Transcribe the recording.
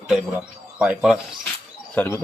आहे बघा, पायपा सर्व.